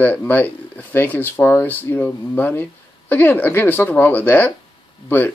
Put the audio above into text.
That might think as far as, you know, money. Again, there's nothing wrong with that, but